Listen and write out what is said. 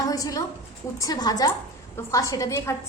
হয়েছিল উচ্ছে ভাজা, তো ফার্স্ট সেটা দিয়ে খাচ্ছি।